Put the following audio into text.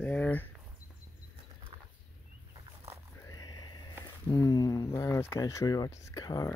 There. What else can I show you about this car?